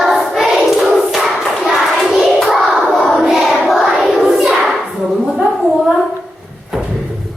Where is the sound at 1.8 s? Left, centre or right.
Centre.